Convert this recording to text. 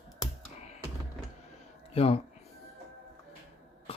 Ya.